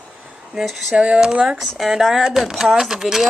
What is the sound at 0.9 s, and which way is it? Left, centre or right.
Speech, right.